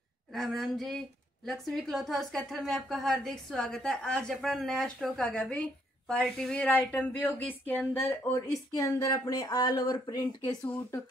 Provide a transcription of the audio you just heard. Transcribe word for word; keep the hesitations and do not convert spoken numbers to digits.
Ram Ram ji, Lakshmi cloth house Kaithal में आपका हार्दिक स्वागत है। आज अपना नया स्टॉक आ गया भी, party wear item भी होगी इसके अंदर, और इसके अंदर अपने all over print के सूट।